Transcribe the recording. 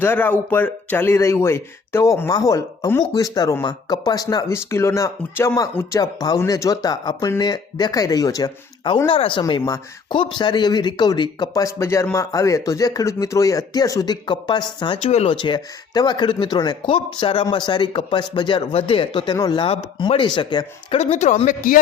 સુધારા ઉપર ચાલી રહ્યું હોય તેવો માહોલ અમુક વિસ્તારોમાં કપાસના 20 કિલોના ઊંચામાં ઊંચા ભાવને જોતા આપણને દેખાઈ રહ્યો છે. આવનારા સમયમાં ખૂબ સારી એવી રિકવરી કપાસ બજારમાં આવે તો જે ખેડૂત મિત્રોએ અત્યાર સુધી કપાસ સાચવેલો છે તેવા ખેડૂત મિત્રોને ખૂબ સારામાં સારી કપાસ બજાર વધે તો તેનો લાભ મળી શકે. ખેડૂત મિત્રો, અમે કયા